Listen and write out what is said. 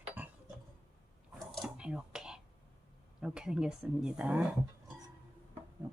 이렇게 생겼습니다.